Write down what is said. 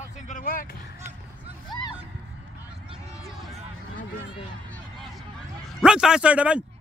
Run faster, Devin!